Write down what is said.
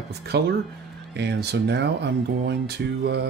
Of color. And so now I'm going to